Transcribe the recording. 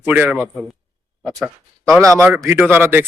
কুরিয়ারের মাধ্যমে। আচ্ছা, তাহলে আমার ভিডিও যারা দেখছে।